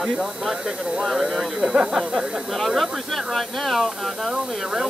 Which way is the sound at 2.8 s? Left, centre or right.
Centre.